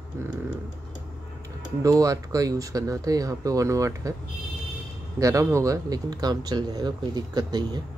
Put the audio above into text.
2 वाट का यूज़ करना था, यहाँ पे 1 वाट है। गर्म होगा लेकिन काम चल जाएगा, कोई दिक्कत नहीं है।